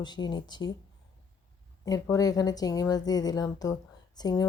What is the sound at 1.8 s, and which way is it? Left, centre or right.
A woman's voice, centre.